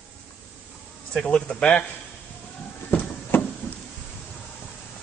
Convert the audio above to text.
Let's take a look at the back.